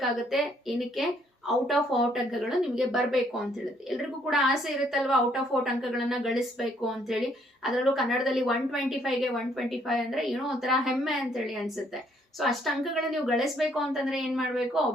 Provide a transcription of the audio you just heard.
ಆಗುತ್ತೆ. ಏನಕ್ಕೆ? Out of out ಅಂಕಗಳು ನಿಮಗೆ ಬರಬೇಕು ಅಂತ ಹೇಳಿದ್ರೆ ಎಲ್ರಿಗೂ ಕೂಡ ಆಸೆ ಇರುತ್ತಲ್ವಾ, out of out ಅಂಕಗಳನ್ನ ಗಳಿಸ್ಬೇಕು ಅಂತೇಳಿ. ಅದರಲ್ಲೂ ಕನ್ನಡದಲ್ಲಿ 125ಗೆ 125 ಅಂದ್ರೆ ಏನೋ ಒಂಥರ ಹೆಮ್ಮೆ ಅಂತೇಳಿ ಅನ್ಸುತ್ತೆ. ಸೊ ಅಷ್ಟು ಅಂಕಗಳನ್ನ ನೀವು ಗಳಿಸ್ಬೇಕು ಅಂತಂದ್ರೆ ಏನ್ ಮಾಡ್ಬೇಕು?